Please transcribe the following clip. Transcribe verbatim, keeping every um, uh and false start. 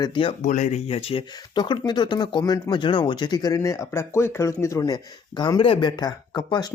ત્યાં બોલાઈ રહ્યા છે. તો ખેડૂત મિત્રો, તમે કોમેન્ટમાં જણાવો, જેથી કરીને આપણા કોઈ ખેડૂત મિત્રોને ગામડે બેઠા કપાસ.